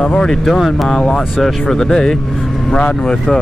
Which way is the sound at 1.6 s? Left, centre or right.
Centre.